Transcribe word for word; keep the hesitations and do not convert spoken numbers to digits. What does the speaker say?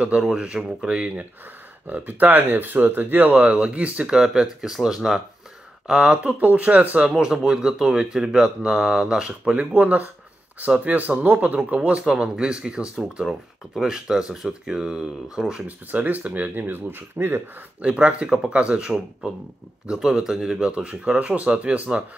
Дороже, чем в Украине. Э, питание, все это дело, логистика опять-таки сложна. А тут, получается, можно будет готовить ребят на наших полигонах, соответственно, но под руководством английских инструкторов, которые считаются все-таки хорошими специалистами, одними из лучших в мире. И практика показывает, что готовят они ребят очень хорошо. Соответственно,